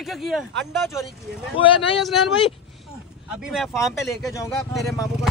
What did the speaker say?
क्या किया? अंडा चोरी किए। ओए नहीं हसनैन भाई, अभी मैं फार्म पे लेके जाऊंगा तेरे मामू को।